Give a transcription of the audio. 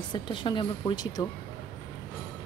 কনসেপ্টটার সঙ্গে আমরা পরিচিত।